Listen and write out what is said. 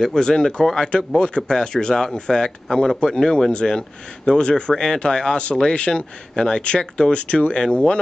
It was in the corner. I took both capacitors out, in fact. I'm going to put new ones in. Those are for anti-oscillation, and I checked those two, and one